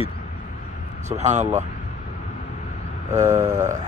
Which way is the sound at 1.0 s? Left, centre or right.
Right.